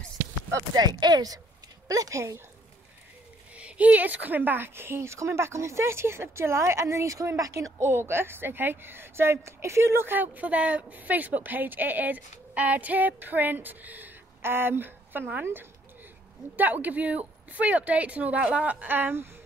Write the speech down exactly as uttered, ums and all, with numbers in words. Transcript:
Update is Blippi. He is coming back. He's coming back on the thirtieth of July, and then he's coming back in August, okay? So if you look out for their Facebook page, it is uh, Tear Print um, Funland. That will give you free updates and all that lot. Um,